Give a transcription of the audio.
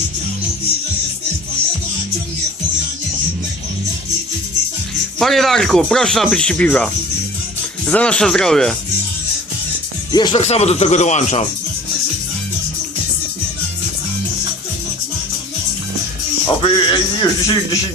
Panie Darku, proszę napić się piwa. Za nasze zdrowie. Jeszcze tak samo do tego dołączam. Oby już dzisiaj.